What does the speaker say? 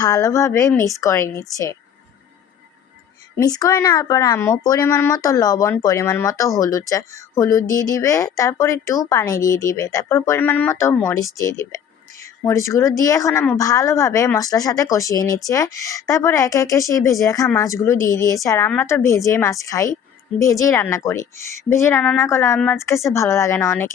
ভালোভাবে মিক্স করে নিচ্ছে। মিক্স করে নেওয়ার পর আম্মু পরিমাণ মতো লবণ, পরিমাণ মতো হলুদ দিয়ে দিবে। তারপর একটু পানি দিয়ে দিবে। তারপর পরিমাণ মতো মরিচ দিয়ে দিবে। মরিচগুলো দিয়ে এখন আম্মু ভালোভাবে মশলার সাথে কষিয়ে নিচ্ছে। তারপর একে একে সেই ভেজে রাখা মাছগুলো দিয়ে দিয়েছে। আর আমরা তো ভেজে মাছ খাই, ভেজেই রান্না করি। ভেজে রান্না না করলে আমার কাছে ভালো লাগে না অনেক।